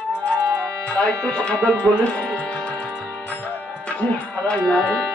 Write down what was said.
তাই তো সাধক বলেছে যে হারায় নাই।